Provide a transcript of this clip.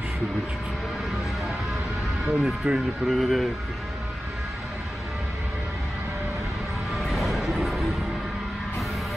Щеночки. А никто и не проверяет.